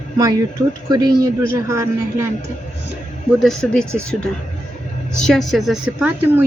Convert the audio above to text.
Маю тут коріння дуже гарне, гляньте. Буде садитися сюди. Зараз я засипатиму.